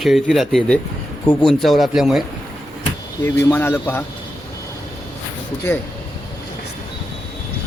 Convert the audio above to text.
खेळती राहते इथे, खूप उंचावर असल्यामुळे. हे विमान आलं पहा, कुठे आहे?